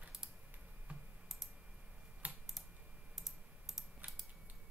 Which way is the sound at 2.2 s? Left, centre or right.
Right.